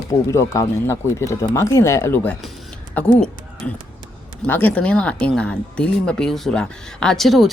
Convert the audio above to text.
ပိုပြီးတော့ကောင်းတယ်နှစ်ခွေဖြစ်တဲ့အတွက်မခင်လည်းအဲ့လိုပဲ။အခုမခင်တနင်္လာအင်္ဂါ daily မပေးဘူးဆိုတာအချစ်တို့။